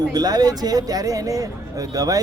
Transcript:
ઉગલાવે છે ત્યારે એને ગવાય.